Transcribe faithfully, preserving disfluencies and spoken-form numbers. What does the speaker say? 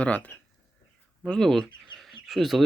Можливо, щось залишиться.